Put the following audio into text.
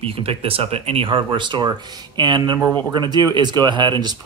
You can pick this up at any hardware store. And then what we're gonna do is go ahead and just put